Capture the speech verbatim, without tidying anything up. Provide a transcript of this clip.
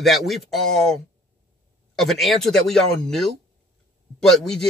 That we've all, of an answer that we all knew, but we didn't.